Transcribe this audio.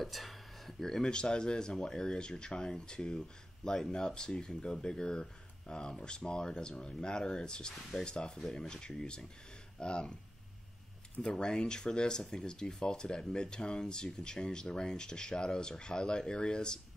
Your image size is and what areas you're trying to lighten up, so you can go bigger or smaller. It doesn't really matter. It's just based off of the image that you're using. The range for this, I think, is defaulted at midtones. You can change the range to shadows or highlight areas.